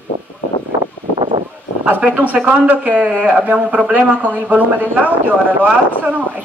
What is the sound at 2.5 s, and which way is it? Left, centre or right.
A man's voice, right.